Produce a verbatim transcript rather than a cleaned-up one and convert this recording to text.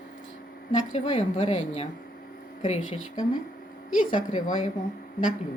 Накриваємо варення кришечками і закриваємо на ключ.